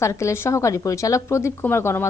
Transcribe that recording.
সার্কেলের সহকারী পরিচালক প্রদীপ কুমার গণমাধ্যম।